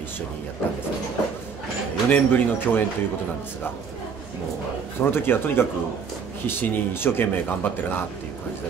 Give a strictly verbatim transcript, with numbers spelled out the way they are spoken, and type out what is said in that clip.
一緒にやったんですけど、よねんぶりの共演ということなんですが、もうその時はとにかく必死に一生懸命頑張ってるなっていう感じだ。